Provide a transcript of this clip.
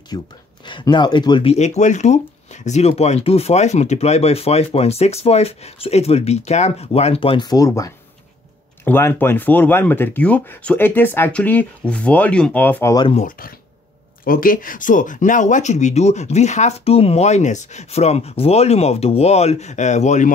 Cube. Now it will be equal to 0.25 multiplied by 5.65, so it will become 1.41. 1.41 meter cube. So it is actually volume of our mortar. Okay, so now what should we do? We have to minus from volume of the wall, volume.